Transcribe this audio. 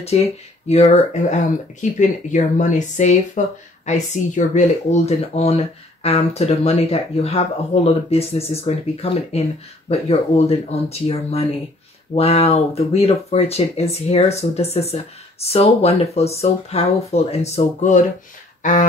You're keeping your money safe. I see you're really holding on to the money that you have. A whole lot of business is going to be coming in, but you're holding on to your money. Wow, the Wheel of Fortune is here. So this is so wonderful, so powerful, and so good.